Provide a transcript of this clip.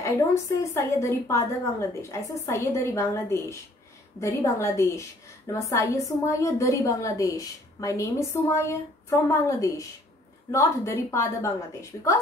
I don't say saya daripada Bangladesh. I say saya dari Bangladesh. Dari Bangladesh. Nama saya Sumaya dari Bangladesh. My name is Sumaya from Bangladesh. Not daripada Bangladesh. Because